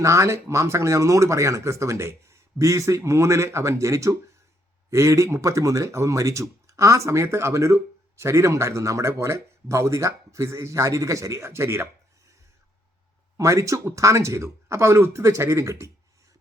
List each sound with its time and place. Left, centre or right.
0.0 s speech: right
13.3 s speech: right